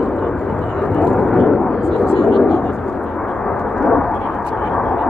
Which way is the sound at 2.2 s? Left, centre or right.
Centre.